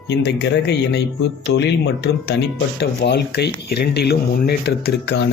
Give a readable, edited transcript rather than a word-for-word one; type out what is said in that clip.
இந்த கிரக இணைப்பு தொழில் மற்றும் தனிப்பட்ட வாழ்க்கை இரண்டிலும் முன்னேற்றத்திற்கான